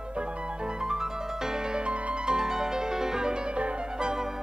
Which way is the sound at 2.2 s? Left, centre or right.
Right.